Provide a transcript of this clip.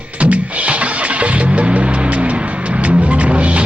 (no speech)